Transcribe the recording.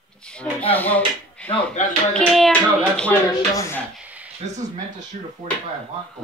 So Well, no, that's why they're showing that. This is meant to shoot a 45 long.